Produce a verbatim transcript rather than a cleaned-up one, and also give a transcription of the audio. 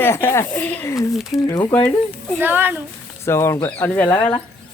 હું કહે છે? સવાણું. સવાણું. અને વહેલા વહેલા.